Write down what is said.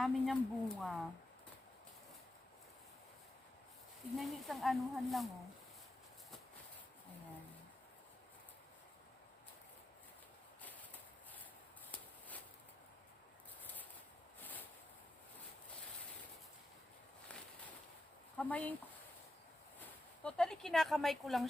Dami niyang bunga. Tignan niyo isang anuhan lang, oh. Ayan. Kamayin ko. Totally kinakamay ko lang.